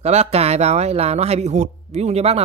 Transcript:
Các bác cài vào ấy là nó hay bị hụt. Ví dụ như bác nào.